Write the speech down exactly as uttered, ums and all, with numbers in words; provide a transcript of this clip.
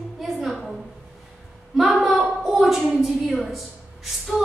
не знаком. Мама очень удивилась. Что?